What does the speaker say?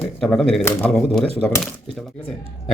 ট্যাবলাটা মেরে নিয়ে যাবেন ভালোভাবে ধরে সোজা করে স্টেপলার, ঠিক আছে।